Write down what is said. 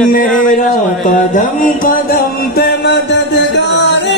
मेरा कदम कदम पे मददगार।